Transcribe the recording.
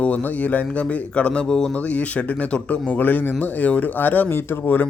പോകുന്നത്. ഈ ലൈൻ കമ്പി കടന്നു പോകുന്നത് ഈ ഷെഡിന് തൊട്ട് മുകളിൽ നിന്ന് ഒരു അര മീറ്റർ പോലും.